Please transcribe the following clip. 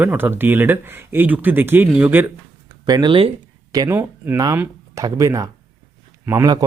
অর্থাৎ ডিএলএডের। এই যুক্তি দেখিয়েই নিয়োগের প্যানেলে কেন নাম থাকবে না? মামলা।